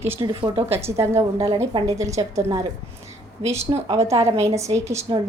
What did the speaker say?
కృష్ణుడి ఫోటో ఖచ్చితంగా ఉండాలని పండితులు చెప్తున్నారు. విష్ణు అవతారమైన శ్రీకృష్ణుడిని.